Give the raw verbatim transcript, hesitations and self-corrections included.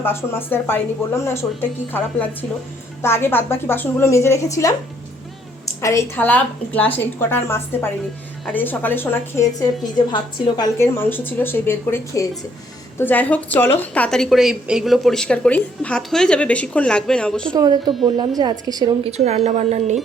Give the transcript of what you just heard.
বাসন মাজতে আর পারিনি, বললাম না শরীরটা কি খারাপ লাগছিল। তো আগে বাদ বাকি বাসনগুলো মেজে রেখেছিলাম, আর এই থালা গ্লাস এই কটা আর মাজতে পারিনি। আর এই যে সকালে সোনা খেয়েছে, ফ্রিজে ভাত ছিল কালকের, মাংস ছিল, সেই বের করে খেয়েছে। তো যাই হোক চলো তাড়াতাড়ি করে এই এইগুলো পরিষ্কার করি, ভাত হয়ে যাবে, বেশিক্ষণ লাগবে না অবশ্য। তোমাদের তো বললাম যে আজকে সেরকম কিছু রান্না বান্নার নেই।